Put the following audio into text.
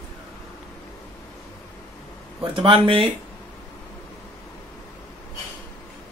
वर्तमान में।